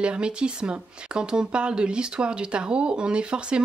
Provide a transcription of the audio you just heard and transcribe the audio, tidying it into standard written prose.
L'hermétisme. Quand on parle de l'histoire du tarot, on est forcément